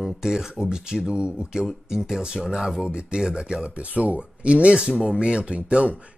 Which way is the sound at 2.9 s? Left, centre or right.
Right.